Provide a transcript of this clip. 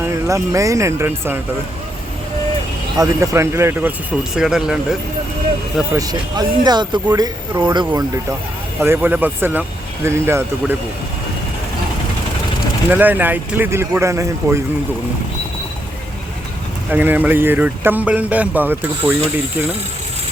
ഉള്ള main entrance ആണ് കേട്ടത്. അതിന്റെ ഫ്രണ്ടിലായിട്ട് കുറച്ച് ഫ്രൂട്ട്സ് കടയെല്ലാം ഉണ്ട്, ഫ്രഷ്. അതിന്റെ അകത്ത് കൂടി റോഡ് പോകുന്നുണ്ട് കേട്ടോ. അതേപോലെ ബസ്സെല്ലാം ഇതിന്റെ അകത്ത് കൂടി പോകും. ഇന്നലെ നൈറ്റിൽ ഇതിൽ കൂടെയാണ് ഞാൻ പോയിരുന്നെന്ന് തോന്നുന്നു. അങ്ങനെ നമ്മൾ ഈ ഒരു ടെമ്പിളിന്റെ ഭാഗത്തേക്ക് പോയിക്കൊണ്ടിരിക്കുകയാണ്.